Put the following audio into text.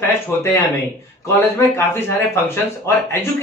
Fest होते हैं या नहीं, कॉलेज में काफी सारे फंक्शंस और एजुकेशन।